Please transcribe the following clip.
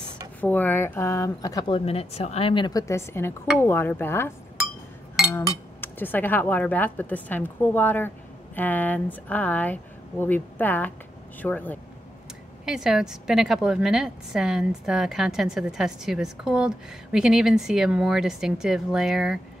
For a couple of minutes. So I'm going to put this in a cool water bath, just like a hot water bath, but this time cool water, and I will be back shortly. Okay, so it's been a couple of minutes and the contents of the test tube is cooled. We can even see a more distinctive layer.